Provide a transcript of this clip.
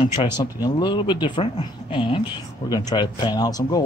Try something a little bit different, and we're going to try to pan out some gold.